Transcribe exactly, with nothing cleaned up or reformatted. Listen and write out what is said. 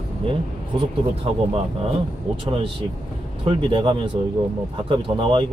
예? 고속도로 타고 막 어? 오천 원씩 톨비 내가면서 이거 뭐 밥값이 더 나와 이거.